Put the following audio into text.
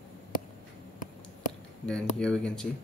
Then here we can see.